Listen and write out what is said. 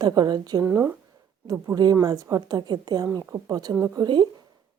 করার জন্য। দুপুরে মাছ ভর্তা খেতে আমি খুব পছন্দ করি।